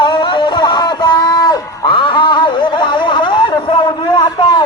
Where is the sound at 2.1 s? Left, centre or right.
Left.